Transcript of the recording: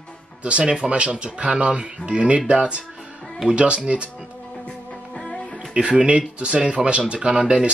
To send information to Canon, do you need that? We just need, if you need to send information to Canon, then you